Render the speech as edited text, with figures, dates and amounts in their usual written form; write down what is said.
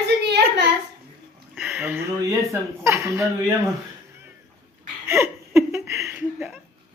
Yiyemez. Ben bunu yersem kokusundan uyuyamam.